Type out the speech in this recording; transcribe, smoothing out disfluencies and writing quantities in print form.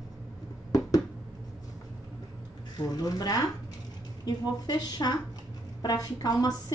Vou dobrar e vou fechar pra ficar uma